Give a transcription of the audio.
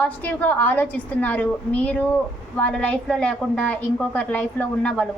పాజిటివ్గా ఆలోచిస్తున్నారు. మీరు వాళ్ళ లైఫ్లో లేకుండా ఇంకొకరి లైఫ్లో ఉన్న వాళ్ళు.